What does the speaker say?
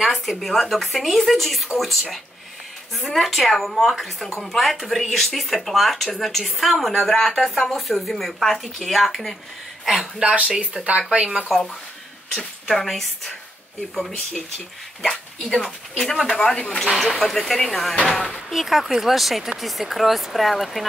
Nas je bila dok se ne izađe iz kuće. Znači, evo, mokra sam komplet, vrišti se, plače, znači samo na vrata, samo se uzimaju patike, jakne. Evo, Daša isto takva, ima koliko? 14 i po meseci. Da, idemo da vodimo Džindžu kod veterinara. I kako izgleda šetati se kroz prelepi.